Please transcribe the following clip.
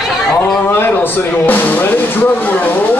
All right, I'll say you're ready. Drum roll.